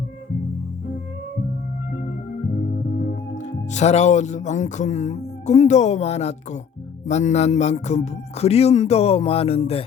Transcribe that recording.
살아온 만큼 꿈도 많았고 만난 만큼 그리움도 많은데.